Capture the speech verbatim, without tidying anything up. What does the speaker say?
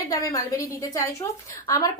দামে মালবেরি নিতে চাইছো, আমার।